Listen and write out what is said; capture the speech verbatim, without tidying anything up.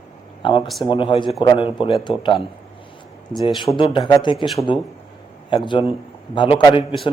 আমার কাছে মনে হয় যে কোরআনের উপরে এত টান যে শুধু ঢাকা থেকে শুধু একজন ভালো কারির পিছনে।